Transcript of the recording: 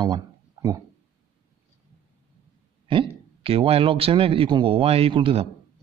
1. Qo. E? Ke y log 7x, iko qo, y equal to cava?